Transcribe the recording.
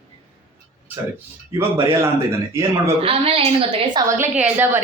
ಸರಿ, ಇವಾಗ ಬರೆಯಲ್ಲ ಅಂತ ಇದ್ದಾನೆ, ಏನ್ ಮಾಡ್ಬೇಕು? ಆಮೇಲೆ ಏನು ಗೊತ್ತಾ ಗೈಸ್, ಅವಾಗ್ಲೇ ಕೇಳ್ದ.